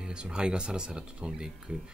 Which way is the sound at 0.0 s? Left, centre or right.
Centre.